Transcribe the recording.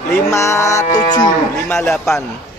57, 58.